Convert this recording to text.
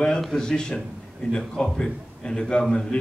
Well positioned in the corporate and the government.